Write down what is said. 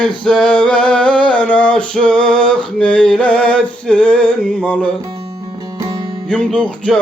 Seven aşık neylesin malı? Yumdukça.